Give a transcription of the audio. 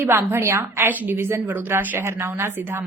Bambhaniya, H division, Vadodara શહેરનાઓના સીધા.